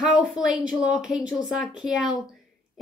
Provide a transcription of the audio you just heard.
Powerful angel, Archangel Zadkiel.